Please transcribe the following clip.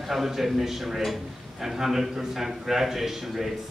College admission rate and 100% graduation rates.